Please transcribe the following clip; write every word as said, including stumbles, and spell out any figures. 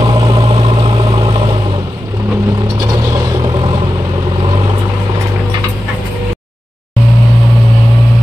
(no speech)